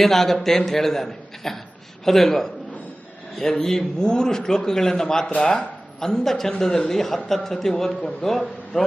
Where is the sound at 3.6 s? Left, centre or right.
Centre.